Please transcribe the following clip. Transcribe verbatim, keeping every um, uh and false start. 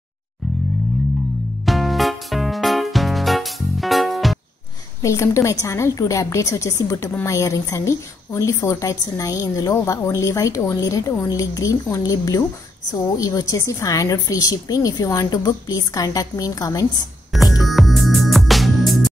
Welcome to my channel. Today updates వచ్చేసి బుట్టబొమ్మ ear rings అండి. Only four types ఉన్నాయి ఇందులో. Only white, only red, only green, only blue. So ఇవి వచ్చేసి five hundred free shipping. If you want to book, please contact me in comments. Thank you.